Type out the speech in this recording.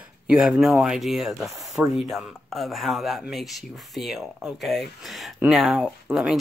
You have no idea the freedom of how that makes you feel, okay? Now, let me